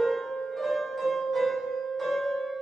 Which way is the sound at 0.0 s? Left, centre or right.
Centre.